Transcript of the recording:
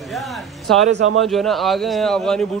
सारे सामान जो है ना आ गए हैं अफगानी बूट।